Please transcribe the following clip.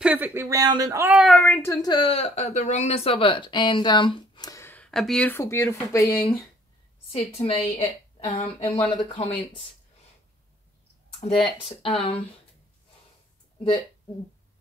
perfectly round, and oh, I went into the wrongness of it. And a beautiful, beautiful being said to me in one of the comments that